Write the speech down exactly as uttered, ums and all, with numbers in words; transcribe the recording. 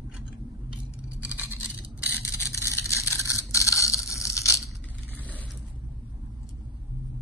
(no speech)